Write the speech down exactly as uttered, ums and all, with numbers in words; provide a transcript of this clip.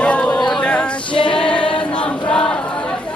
Ще нам, браття.